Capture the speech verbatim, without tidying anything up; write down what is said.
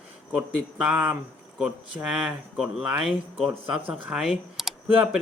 กดติดตาม กดแชร์ กดไลค์ กด Subscribe เพื่อเป็น